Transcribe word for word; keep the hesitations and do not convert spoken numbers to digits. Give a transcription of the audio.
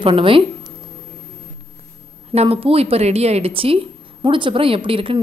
பண்ணுவேன். நம்ம பூ இப்போ ரெடி ஆயிடுச்சு. முடிச்சப்புறம் எப்படி இருக்குன்னு.